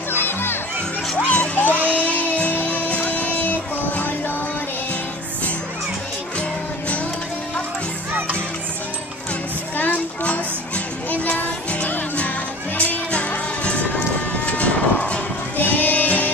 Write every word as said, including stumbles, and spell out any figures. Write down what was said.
De colores, de colores, los campos en la primavera. De